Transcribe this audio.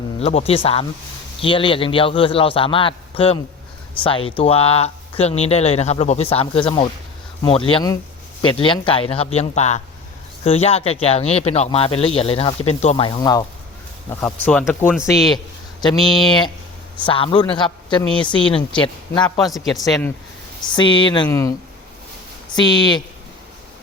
ระบบที่ 3 เกียร์ละเอียดอย่างเดียวคือเราสามารถเพิ่มใส่ตัวเครื่องนี้ได้เลยนะครับ ระบบที่ 3 คือสมดโหมดเลี้ยงเป็ดเลี้ยงไก่นะครับ เลี้ยงปลา คือหญ้าแก่ๆอย่างนี้จะเป็นออกมาเป็นละเอียดเลยนะครับ จะเป็นตัวใหม่ของเรา นะครับ ส่วนตระกูล C จะมี 3 รุ่นนะครับ จะมี C17 หน้าป้อน 17 เซน C1 C